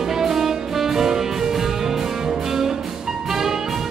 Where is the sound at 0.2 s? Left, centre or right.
Centre.